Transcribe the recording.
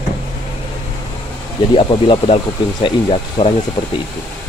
Jadi apabila pedal kopling saya injak, suaranya seperti itu.